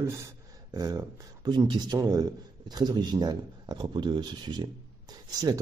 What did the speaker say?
Pose une question très originale à propos de ce sujet. Si la